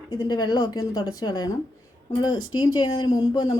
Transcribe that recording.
ഇതിന്റെ വെള്ളമൊക്കെ ഒന്ന് തുടച്ച് കളയണം. നമ്മൾ സ്റ്റീം ചെയ്യുന്നതിന് മുമ്പ് നമ്മൾ